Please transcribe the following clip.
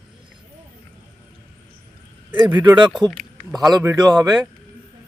এই ভিডিওটা খুব ভালো ভিডিও হবে।